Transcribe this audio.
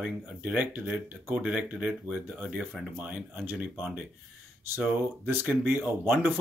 Having directed it, co-directed it with a dear friend of mine, Anjani Pandey. So this can be a wonderful